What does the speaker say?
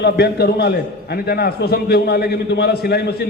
अभियान करून आले आणि त्यांना आश्वासन देऊन आले की मी तुम्हाला शिलाई मशीन.